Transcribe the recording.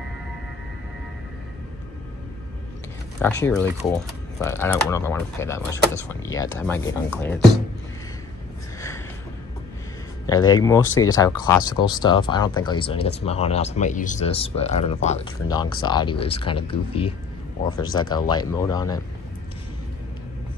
They're actually really cool, but I don't know if I want to pay that much for this one yet. I might get on clearance. Yeah, they mostly just have classical stuff. I don't think I'll use any of this in my haunted house. I might use this, but I don't know if I'll have it turned on because the audio is kind of goofy, or if there's like a light mode on it.